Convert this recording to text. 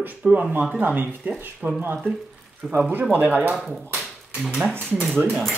Je peux augmenter dans mes vitesses, je peux augmenter. Je peux faire bouger mon dérailleur pour maximiser.